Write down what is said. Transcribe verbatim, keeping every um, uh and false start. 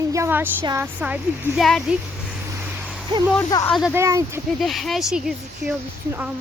Yavaş yağsaydı giderdik. Hem orada adada, yani tepede her şey gözüküyor. Bütün Almanya.